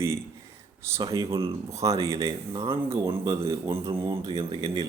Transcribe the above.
சஹீஹுல் புகாரியிலே 4913 என்ற எண்ணிலே.